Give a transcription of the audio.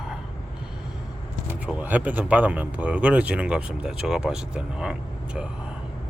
저거 햇볕을 받으면 벌그러지는 것 같습니다. 제가 봤을 때는. 자.